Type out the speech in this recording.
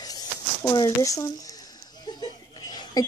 For this one. I